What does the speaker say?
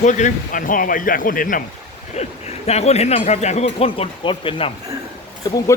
กดก็ยังอ่านห่อไว้อยากคนเห็นนำ อยากคนเห็นนำครับอยากคนกดเป็นนำแต่ผมกด